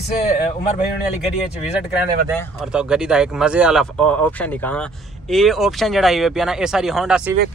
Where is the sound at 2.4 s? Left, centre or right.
Centre.